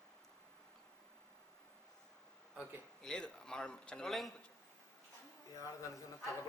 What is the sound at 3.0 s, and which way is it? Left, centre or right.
A man's voice, centre.